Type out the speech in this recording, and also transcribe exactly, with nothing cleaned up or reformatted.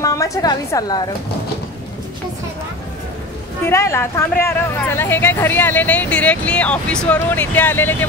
मामाच्या गावी चालला आरव फिरायला. थांब रे आरव. चला, हे काय घरी आले नाही, डिरेक्टली ऑफिसवरून इथे आलेले ते.